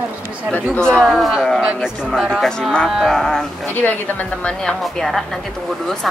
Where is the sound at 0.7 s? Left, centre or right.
Centre.